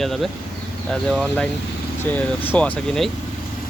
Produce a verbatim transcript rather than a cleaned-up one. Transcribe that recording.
যাবে যে অনলাইন সে শো আছে কি নেই।